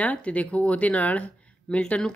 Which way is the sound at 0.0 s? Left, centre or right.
Left.